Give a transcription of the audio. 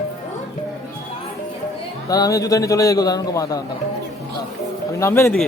দাঁড়ান, আমি জুতো নিয়ে চলে যাই গো, দাঁড়ান গো মা, দাঁড়ান দাঁড়ান। আপনি নামবেন এদিকে?